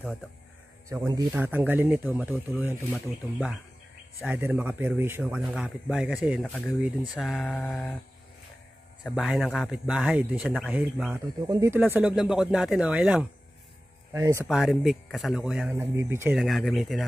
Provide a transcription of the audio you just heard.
Toto. So kung di tatanggalin nito, matutuluyan ito, matutumba. It's either makaperwisyo ka ng kapitbahay kasi nakagawi dun sa bahay ng kapitbahay, dun siya nakahilig mga katoto. Kung dito lang sa loob ng bakod natin, okay lang. Ayun sa Parimbik, kasalukuyan nagbibitsin ang gagamitin natin.